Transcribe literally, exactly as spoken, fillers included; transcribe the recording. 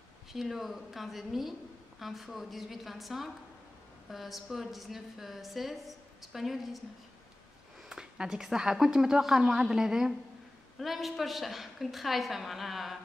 Philo quinze virgule cinq, info dix-huit vingt-cinq, sport dix-neuf seize, espagnol dix-neuf. يعطيك الصحة. كنت متوقعة المعدل هذا؟ والله مش برشا، كنت خايفة معناها.